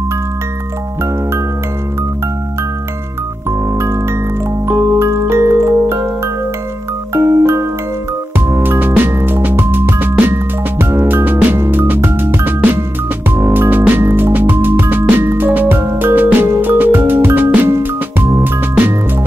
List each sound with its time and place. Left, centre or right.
3.7 s music: right
7.2 s music: right